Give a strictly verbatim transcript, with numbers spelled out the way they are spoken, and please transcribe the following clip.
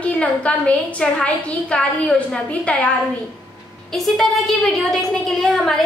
की लंका में चढ़ाई की कार्य योजना भी तैयार हुई। इसी तरह की वीडियो देखने के लिए हमारे।